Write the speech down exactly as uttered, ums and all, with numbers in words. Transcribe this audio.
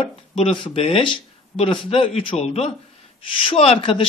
Burası beş, burası da üç oldu. Şu arkadaş.